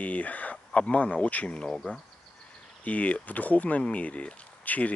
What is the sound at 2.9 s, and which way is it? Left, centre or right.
Speech, left.